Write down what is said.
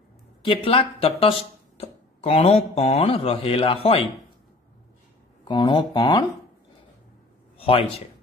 કેટલાક તટસ્થ કણો પણ રહેલા હોય, કણો પણ હોય છે.